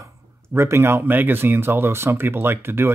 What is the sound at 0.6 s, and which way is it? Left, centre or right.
Speech, right.